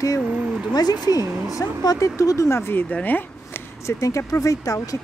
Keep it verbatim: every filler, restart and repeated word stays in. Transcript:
Conteúdo, mas enfim, você não pode ter tudo na vida, né? Você tem que aproveitar o que